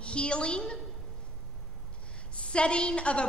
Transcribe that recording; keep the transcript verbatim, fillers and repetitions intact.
Healing, setting of a